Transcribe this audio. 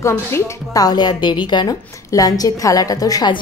Complete, তাহলে আর দেরি কেন, লাঞ্চের থালাটা তো সাজিয়ে।